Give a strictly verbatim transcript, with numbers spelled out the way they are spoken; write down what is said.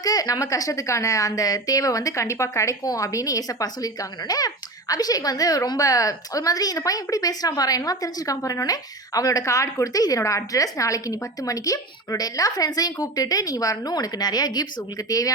நம்ம கஷ்டத்துக்கான அந்த தேவை வந்து கண்டிப்பாக கிடைக்கும் அப்படின்னு ஏசப்பா சொல்லியிருக்காங்கன்னொடனே அபிஷேக் வந்து ரொம்ப ஒரு மாதிரி இந்த பையன் எப்படி பேசுகிறான் பாரு, என்னலாம் தெரிஞ்சிருக்கான் பாருன்னொடனே அவனோட கார்டு கொடுத்து, இது என்னோட அட்ரஸ், நாளைக்கு நீ பத்து மணிக்கு உன்னோட எல்லா ஃப்ரெண்ட்ஸையும் கூப்பிட்டுட்டு நீ வரணும், உனக்கு நிறையா கிஃப்ட்ஸ், உங்களுக்கு தேவையான.